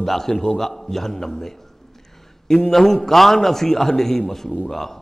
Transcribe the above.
दाखिल होगा जहन्नम में। इन्नहु कान फी अहलिही मसरूरा।